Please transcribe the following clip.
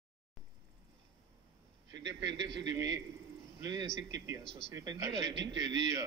Se dependesse de mim, Le voy a decir qué pienso. Si dependiera de mí,